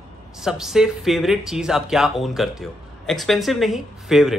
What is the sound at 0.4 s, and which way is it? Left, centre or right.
Speech, centre.